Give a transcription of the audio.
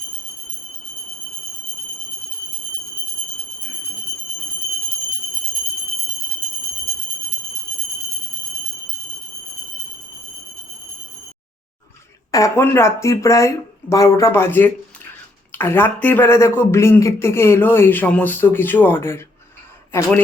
এখন রাত্রির প্রায় 12টা বাজে, আর রাত্রির বেলা দেখো ব্লিঙ্কিট থেকে এলো এই সমস্ত কিছু অর্ডার। এখন।